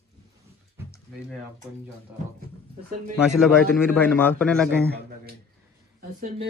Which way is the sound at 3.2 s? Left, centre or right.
Centre.